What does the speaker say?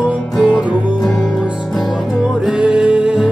Conosco amore.